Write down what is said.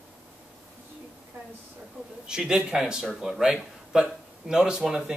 She kind of circled it. She did kind of circle it, right? But notice one of the things.